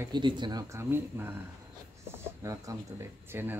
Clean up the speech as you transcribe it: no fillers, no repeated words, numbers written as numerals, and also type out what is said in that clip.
Lagi di channel kami. Nah, welcome to back channel.